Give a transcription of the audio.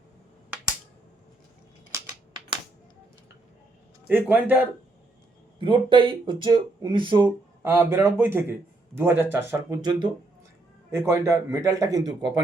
এই কয়েনটার পিরিয়ডটাই হচ্ছে 1992 থেকে 2004 সাল পর্যন্ত। এই কয়েনটার মেটালটা কিন্তু কপার।